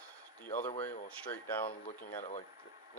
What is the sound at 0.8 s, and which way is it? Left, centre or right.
Speech, centre.